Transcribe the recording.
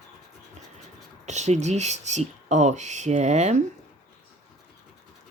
38.